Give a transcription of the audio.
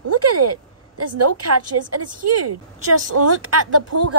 Look at it. There's no catches and it's huge. Just look at the pool, guys.